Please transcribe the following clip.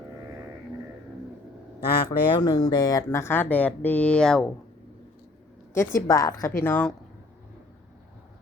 ตากแล้วหนึ่งแดดนะคะ แดดเดียว 70 บาทค่ะพี่น้อง